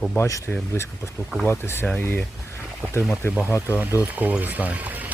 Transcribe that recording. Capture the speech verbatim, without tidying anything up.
Побачити, близько поспілкуватися і отримати багато додаткових знань.